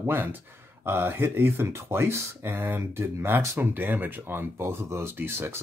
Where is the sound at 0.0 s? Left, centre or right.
Right.